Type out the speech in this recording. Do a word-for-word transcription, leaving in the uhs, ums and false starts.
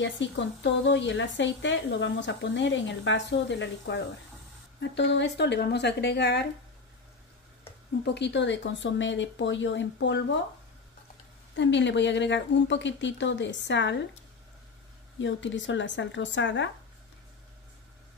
Y así con todo y el aceite lo vamos a poner en el vaso de la licuadora. A todo esto le vamos a agregar un poquito de consomé de pollo en polvo. También le voy a agregar un poquitito de sal. Yo utilizo la sal rosada.